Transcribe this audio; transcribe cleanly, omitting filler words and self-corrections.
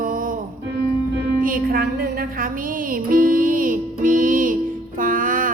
อีกครั้งหนึ่งนะคะ มี มี มี ฟา